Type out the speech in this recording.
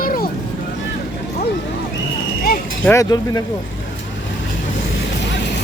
হ্যাঁ, ধরবি না কো।